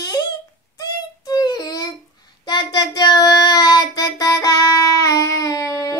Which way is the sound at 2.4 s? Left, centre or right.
Left.